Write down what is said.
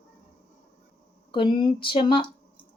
கொஞ்சமாக.